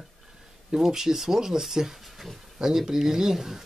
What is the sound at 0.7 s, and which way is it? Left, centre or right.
Speech, centre.